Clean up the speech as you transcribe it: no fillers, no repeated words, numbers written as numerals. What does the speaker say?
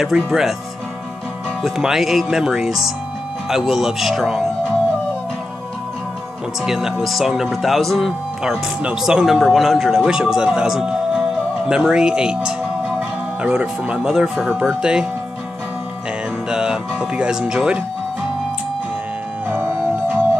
Every breath. With my 8 memories, I will love strong. Once again, that was song number 1000, or no, song number 100. I wish it was at 1,000. Memory 8. I wrote it for my mother for her birthday, and hope you guys enjoyed. And